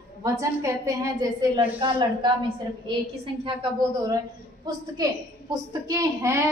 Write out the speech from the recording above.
वचन कहते हैं। जैसे लड़का लड़का में सिर्फ एक ही संख्या का बोध हो रहा है। पुस्तकें, पुस्तकें हैं।